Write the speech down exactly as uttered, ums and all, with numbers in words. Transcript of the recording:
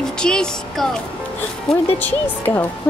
Cheese go? Where'd the cheese go?